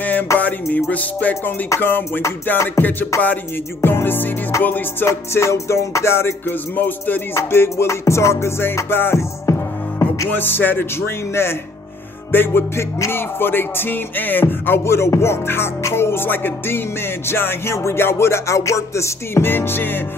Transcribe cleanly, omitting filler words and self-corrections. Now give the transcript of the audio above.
Man, body me. Respect only come when you down to catch a body, and you gonna see these bullies tuck tail, don't doubt it, cause most of these big willy talkers ain't bout it. I once had a dream that they would pick me for their team, and I would've walked hot coals like a demon. John Henry, I would've outworked the steam engine.